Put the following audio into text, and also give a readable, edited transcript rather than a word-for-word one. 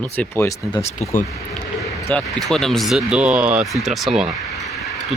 Ну, цей поїзд не дасть спокою. Так, підходимо до фільтра салона. Тут.